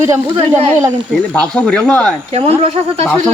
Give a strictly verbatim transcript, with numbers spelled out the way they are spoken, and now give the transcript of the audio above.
দুইটা দুইটা মহিলা কিন্তু। এলে ভাবসা ঘুরে লয়। কেমন রস আছে তার। ভাবসা।